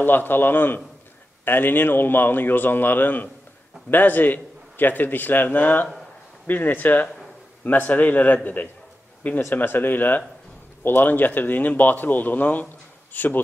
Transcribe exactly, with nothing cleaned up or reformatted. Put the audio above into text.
Allah Taalanın əlinin olmağını yozanların bəzi gətirdiklərinə bir neçə məsələ ilə rədd edək. Bir neçə məsələ ilə onların gətirdiyinin batil olduğunun sübutunu.